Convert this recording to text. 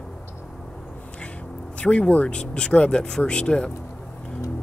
Three words describe that first step.